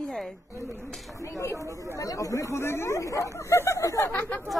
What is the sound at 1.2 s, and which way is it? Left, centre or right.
Speech, left.